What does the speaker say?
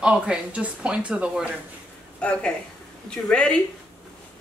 Okay, just point to the order. Okay. You ready?